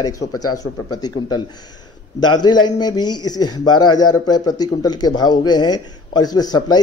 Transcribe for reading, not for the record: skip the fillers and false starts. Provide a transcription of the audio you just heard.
150 रुपये प्रति quintal. Dadri line में भी इस 12,000 रुपये प्रति क्विंटल के भाव हो गए हैं और इसमें सप्लाई।